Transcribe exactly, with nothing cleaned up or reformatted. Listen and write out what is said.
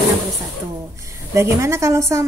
enam puluh satu. Bagaimana kalau sama?